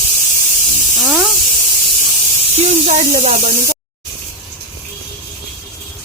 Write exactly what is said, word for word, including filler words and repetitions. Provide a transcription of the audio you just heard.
हा, शिवून काढलं बाबांनी.